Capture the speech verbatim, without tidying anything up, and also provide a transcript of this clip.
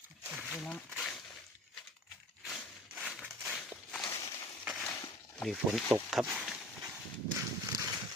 นี่ฝนตกครับ